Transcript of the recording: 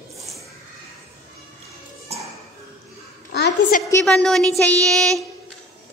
आंखें सबकी बंद होनी चाहिए।